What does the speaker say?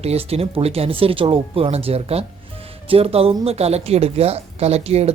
ടേസ്റ്റിനും പുളിക്കനുസരിച്ചുള്ള ഉപ്പ് വേണം ചേർക്കാൻ. ചേർത്ത് അതൊന്ന് കലക്കിയെടുക്കുക.